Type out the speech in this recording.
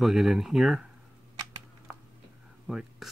Plug it in here, like